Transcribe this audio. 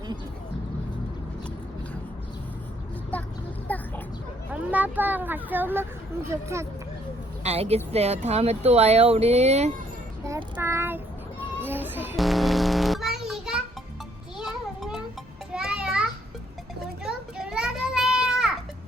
딱. 엄마 아빠랑 같이 오면 좋겠다. 알겠어요. 다음에 또 와요, 우리. 바이바이. 호박이가 귀여우면 좋아요, 구독 눌러주세요.